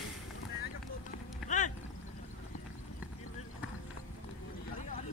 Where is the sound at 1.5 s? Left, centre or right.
Left.